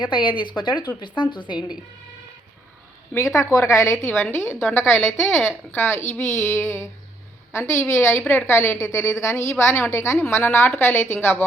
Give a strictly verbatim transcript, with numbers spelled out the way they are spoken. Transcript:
మిగతా ఏం తీసుకొచ్చాడో చూపిస్తాను, చూసేయండి. మిగతా కూరగాయలు అయితే ఇవ్వండి. దొండకాయలు అయితే ఇవి అంటే ఇవి హైబ్రిడ్ కాయలు ఏంటి తెలియదు కానీ ఇవి బాగానే ఉంటాయి. కానీ మన నాటుకాయలు అయితే ఇంకా.